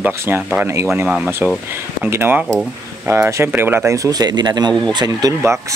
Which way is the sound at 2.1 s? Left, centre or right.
Right.